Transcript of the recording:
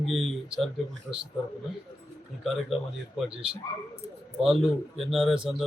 Charitable trust తరఫున ఈ కార్యక్రమాన్ని ఏర్పాటు చేసి వాళ్ళు ఎన్ఆర్ఐస్ అందరూ.